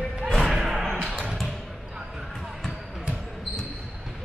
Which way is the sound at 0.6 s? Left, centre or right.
Centre.